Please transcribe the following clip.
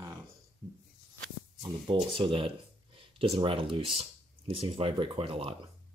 on the bolt so that it doesn't rattle loose. These things vibrate quite a lot.